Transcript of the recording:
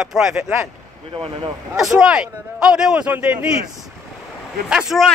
Private land. We don't want to know. That's right. Oh, they was on their knees. That's right.